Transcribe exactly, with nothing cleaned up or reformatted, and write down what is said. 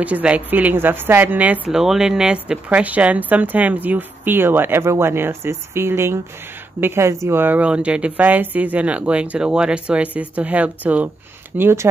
Which is like feelings of sadness, loneliness, depression. Sometimes you feel what everyone else is feeling because you are around your devices, you're not going to the water sources to help to neutralize.